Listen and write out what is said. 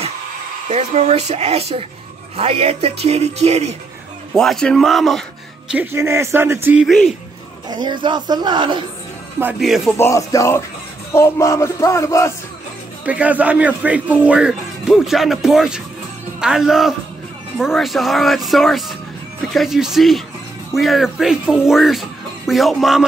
There's Marisha Asher. Hi at the kitty kitty. Watching Mama kicking ass on the TV. And here's also Lana, my beautiful boss dog. Hope Mama's proud of us because I'm your faithful warrior, Pooch on the porch. I love Marisha Harlot Source because you see, we are your faithful warriors. We hope Mama